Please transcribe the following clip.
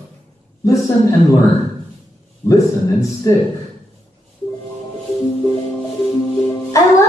Listen and learn. Listen and stick. I love